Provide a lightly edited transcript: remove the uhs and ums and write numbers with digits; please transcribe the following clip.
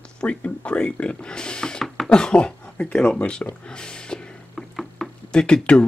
Freaking great, man. Oh, I can't help myself. They could